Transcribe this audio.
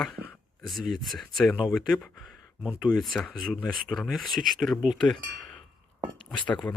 Звідси. Це є новий тип. Монтується з однієї сторони всі чотири болти. Ось так вона.